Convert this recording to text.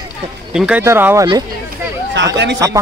ఇంకైతే రావాలి.